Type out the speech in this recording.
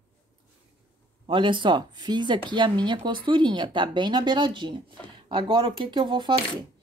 Olha só, fiz aqui a minha costurinha, tá bem na beiradinha. Agora, o que que eu vou fazer?